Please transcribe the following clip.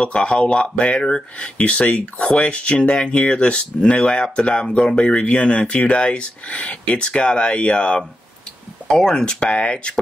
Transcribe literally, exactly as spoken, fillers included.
Look a whole lot better. You see Question down here, this new app that I'm going to be reviewing in a few days. It's got a uh, orange badge.